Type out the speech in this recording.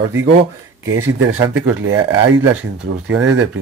Os digo que es interesante que os leáis las instrucciones del